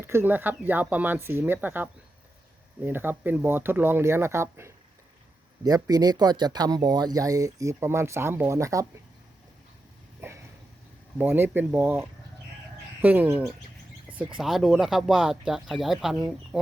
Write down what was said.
ครึ่งนะครับ ยาวประมาณ 4 เมตรนะครับ นี่นะครับ เป็นบ่อทดลองเลี้ยงนะครับ เดี๋ยวปีนี้ก็จะทำบ่อใหญ่อีกประมาณ 3 บ่อนะครับ บ่อนี้เป็นบ่อ เพิ่ง ศึกษาดูนะครับว่าจะขยายพันธุ์